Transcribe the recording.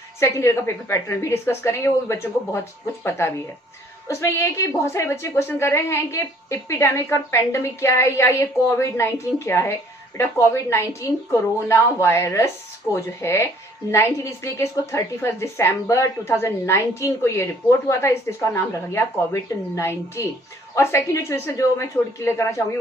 Second year का paper pattern भी discuss करेंगे, वो भी बच्चों को बहुत कुछ पता भी है। उसमें ये है कि बहुत सारे बच्चे क्वेश्चन कर रहे हैं कि एपिडेमिक और पेंडेमिक क्या है या ये कोविड-19 क्या है। बेटा कोविड-19 कोरोना वायरस को जो है 19 इसलिए कि इसको 31 दिसंबर 2019 को ये रिपोर्ट हुआ था, इसलिए इसका नाम रखा गया कोविड-19। और सेकंड जो क्वेश्चन जो मैं थोड़ी क्लियर करना चाहूंगी।